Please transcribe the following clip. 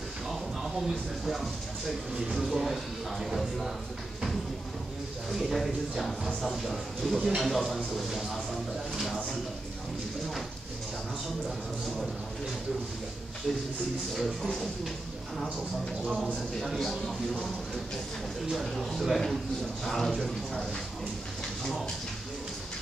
然后后面是这样，也就是说，哪一个？你给家可以是甲拿3本，如果是按照三四，甲拿3本，乙拿4本，丙拿5本。甲拿3本，甲拿4本，所以是 C12取3，他拿走3本之后，就是对不对？拿了就离开了。然后。